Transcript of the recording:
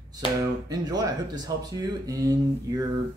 So enjoy. I hope this helps you in your